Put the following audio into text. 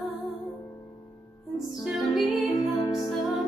And still need help.